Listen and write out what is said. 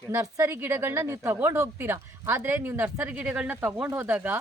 Nursery ಗಿಡಗಳನ್ನ ನೀವು ತಗೊಂಡು ಹೋಗ್ತೀರಾ, ಆದರೆ ನೀವು ನರ್ಸರಿ ಗಿಡಗಳನ್ನ ತಗೊಂಡು ಹೋದಾಗ.